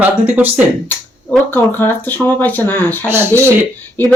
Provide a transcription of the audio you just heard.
রাজনীতি করছেন? ও করার তো সময় পাইছে না সারাদিন।